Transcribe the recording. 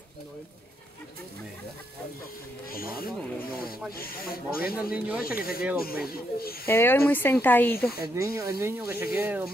Mira. Moviendo el niño ese que se quede dormido. Te veo hoy muy sentadito. El niño que se quede dormido.